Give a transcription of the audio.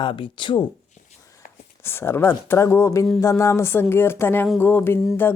പ്രാപിച്ചു. സർവത്ര ഗോവിന്ദനാമസങ്കീർത്തനം ഗോവിന്ദ.